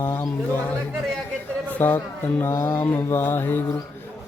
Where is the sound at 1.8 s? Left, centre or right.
Left.